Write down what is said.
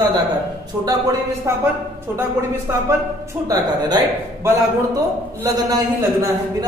ज्यादा कार्य, छोटा कोणीय विस्थापन, छोटा कोणीय विस्थापन, छोटा कार्य, राइट। बलाघूर्ण तो लगना ही लगना है, बिना।